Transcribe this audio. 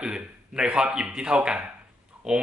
อื่น ในความอิ่มที่เท่ากัน โอ้